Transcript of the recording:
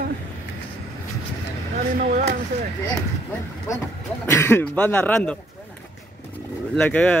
La misma huevada, no se ve. Bien, bueno. Va narrando. La cagada.